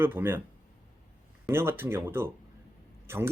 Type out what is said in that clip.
보면 작년 같은 경우도 경기.